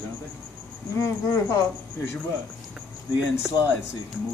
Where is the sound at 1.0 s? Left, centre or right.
Left.